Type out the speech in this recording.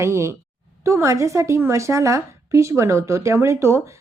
नाहीये. तो माझ्यासाठी मसाला फिश बनवतो, त्यामुळे तो.